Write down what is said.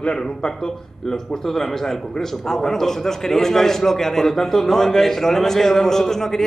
Claro, en un pacto los puestos de la mesa del Congreso. Por lo tanto, vosotros queríais no desbloquear. Por lo tanto, no vengáis. El problema es que vosotros no queríais.